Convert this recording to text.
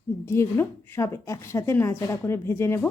দিয়ে এগুলো সব একসাথে নাড়াচাড়া করে ভেজে নেব।